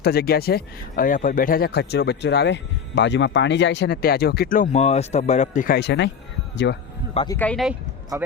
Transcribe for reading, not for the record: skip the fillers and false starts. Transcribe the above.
જગ્યા છે. અહીંયા પર બેઠા છે, ખચ્ચરો બચ્ચરો આવે, બાજુમાં પાણી જાય છે ને ત્યાં જો કેટલો મસ્ત બરફ દેખાય છે નહીં? જો, બાકી કંઈ નહીં. હવે.